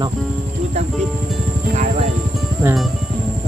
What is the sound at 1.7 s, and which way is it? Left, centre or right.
Music, right.